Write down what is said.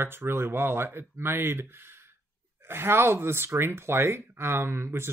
Really well. It made how the screenplay, which